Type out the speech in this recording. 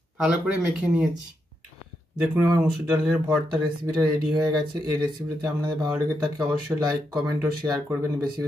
ভালো করে মেখে নিয়েছি। দেখুন আমার মুসুর ডালের ভর্তা রেসিপিটা রেডি হয়ে গেছে। এই রেসিপিটিতে আপনাদের ভালো লেগে থাকে অবশ্যই লাইক, কমেন্ট ও শেয়ার করবেন বেশি।